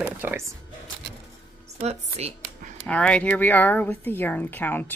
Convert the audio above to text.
Play with toys. So let's see. All right, here we are with the yarn counter.